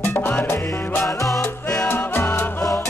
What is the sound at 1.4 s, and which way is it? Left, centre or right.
Music, left.